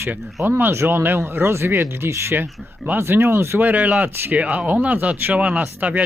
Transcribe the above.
On ma żonę, rozwiedli się, ma z nią złe relacje, a ona zaczęła nastawiać.